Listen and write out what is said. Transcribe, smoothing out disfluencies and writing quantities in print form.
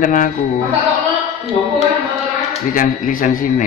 Aku. Lisensine.